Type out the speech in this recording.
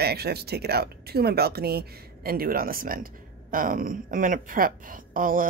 I actually have to take it out to my balcony and do it on the cement. I'm gonna prep all